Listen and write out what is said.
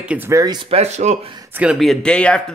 It's very special. It's going to be a day after.